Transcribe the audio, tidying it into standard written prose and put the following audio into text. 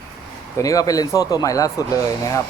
ตัวนี้ก็เป็นเลนโซ่ตัวใหม่ล่าสุดเลยนะครับ